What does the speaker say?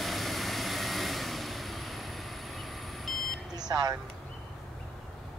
Disarm.